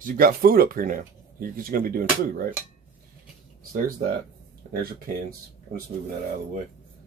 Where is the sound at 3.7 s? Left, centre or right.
Right.